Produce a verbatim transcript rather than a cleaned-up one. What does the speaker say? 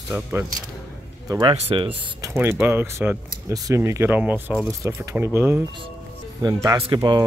Stuff, but the rack says twenty bucks, so I assume you get almost all this stuff for twenty bucks. And then basketball.